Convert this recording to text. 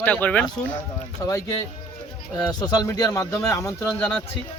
চেষ্টা করবেন। আসুন, সবাইকে সোশ্যাল মিডিয়ার মাধ্যমে আমন্ত্রণ জানাচ্ছি।